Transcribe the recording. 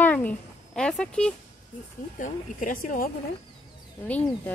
Enorme. Essa aqui. Então, e cresce logo, né? Linda.